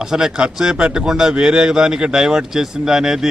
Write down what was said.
అసలే ఖర్చే పెట్టకుండా వేరే దానికి డైవర్ట్ చేసింది అనేది.